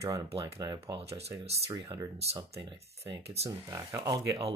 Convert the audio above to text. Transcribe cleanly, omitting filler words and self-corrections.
Drawing a blank, and I apologize. I think it was 300 and something, I think. It's in the back. I'll